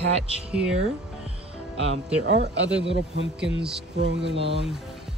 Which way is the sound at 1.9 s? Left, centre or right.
Right.